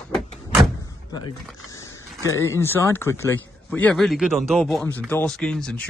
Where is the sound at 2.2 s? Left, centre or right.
Centre.